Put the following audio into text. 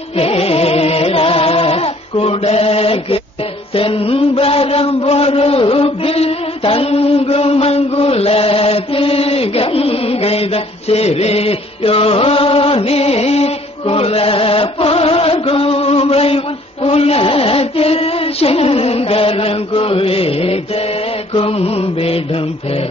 பேரா குடகு தென்பரம் பொறுப்பில் தங்கும் அங்குலத்து கங்கை சிறு யோனி குல போர்கோவை புலத்தில் செங்கரம் குவித்து கும்பிடும்.